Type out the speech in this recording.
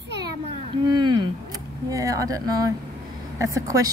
Yeah, I don't know. That's a question.